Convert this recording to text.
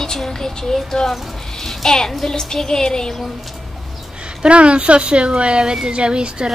Vicino criceto, ve lo spiegheremo. Però non so se voi avete già visto.